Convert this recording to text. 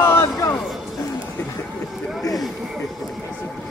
Let's go.